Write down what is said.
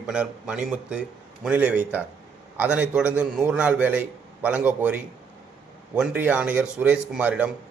உறுப்பினர் மணிமுத்து முன்னிலை வைத்தார். அதனைத் தொடர்ந்து 100 நாள் வேலை வழங்க கோரி ஒன்றிய ஆணையர் சுரேஷ்குமாரிடம்